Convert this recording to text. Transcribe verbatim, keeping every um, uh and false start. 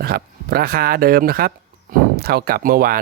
นะครับ ราคาเดิมนะครับ เท่ากับเมื่อวาน